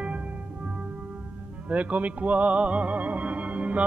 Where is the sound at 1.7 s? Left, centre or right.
Right.